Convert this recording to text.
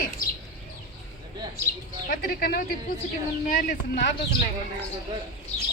पत्रिका नव्हती पुचली म्हणून मी आलेच आलोच नाही म्हणायचं.